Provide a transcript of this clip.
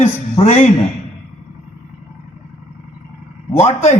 His brain. What the